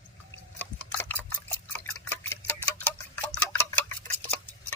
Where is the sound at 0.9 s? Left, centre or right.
Centre.